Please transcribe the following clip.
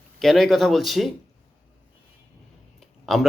কেন এই কথা বলছি? আমরা